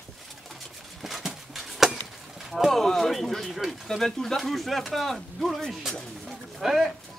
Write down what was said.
Oh, joli, joli, joli. Très belle touche d'Arthur. Touche de la part d'Ulrich. Allez.